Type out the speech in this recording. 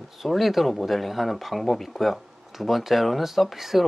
Solid로 모델링하는 방법이 있고요. 두 번째로는 surface로.